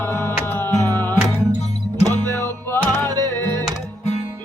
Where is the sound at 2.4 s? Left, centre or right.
Left.